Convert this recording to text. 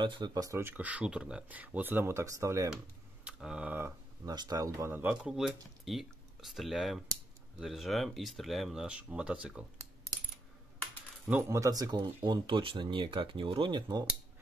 Нравится эта построечка шутерная. Вот сюда мы так вставляем наш тайл 2 на 2 круглый и стреляем, заряжаем и стреляем наш мотоцикл. Ну, мотоцикл он точно никак не уронит, но